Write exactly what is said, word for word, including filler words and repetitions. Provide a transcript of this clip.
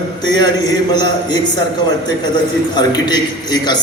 ते आणि हे मला एकसारखं वाटतंय, कदाचित आर्किटेक्ट एक.